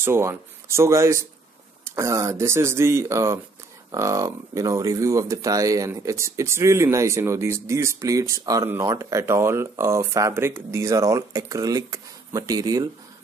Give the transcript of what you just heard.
So on. So guys, this is the review of the tie, and it's really nice. You know, these plates are not at all fabric. These are all acrylic material.